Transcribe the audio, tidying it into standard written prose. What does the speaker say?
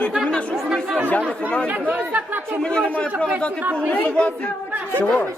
Мене що комісія Я не командую. Що мені немає права дати проголосувати? Чого?